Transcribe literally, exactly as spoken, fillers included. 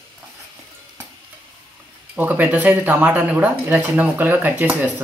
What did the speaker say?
ఒక పెద్ద సైజు టమాటాని కూడా ఇలా చిన్న ముక్కలుగా కట్ చేసి వేస్తున్నాను.